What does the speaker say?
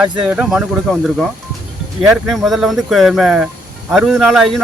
ஆட்சித்தலைவரிடம் மனு கொடுக்க வந்திருக்கோம். ஏற்கனவே முதல்ல வந்து 60 நாள் ஆகியும்.